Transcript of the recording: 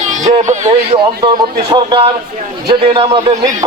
যে এই অন্তর্বর্তী সরকার যেদিন আমাদের।